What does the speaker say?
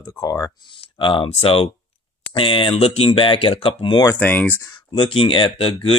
The car. And looking back at a couple more things, looking at the